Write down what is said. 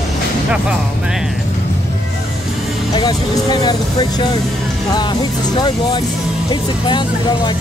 Oh man. Hey guys, we just came out of the freak show. Heaps of strobe lights, heaps of clowns. We've got like